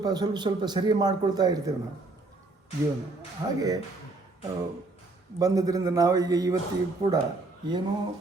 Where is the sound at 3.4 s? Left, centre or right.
Centre.